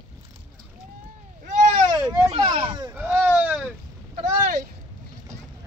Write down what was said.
ஏய்.